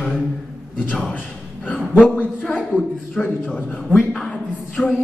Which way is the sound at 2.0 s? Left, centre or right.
Left.